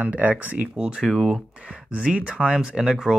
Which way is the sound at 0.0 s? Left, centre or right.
Right.